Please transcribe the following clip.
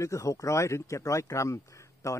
หรือคือ600 ถึง 700 กรัมต่อ